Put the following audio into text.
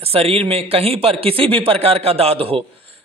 शरीर में कहीं पर किसी भी प्रकार का दाद हो।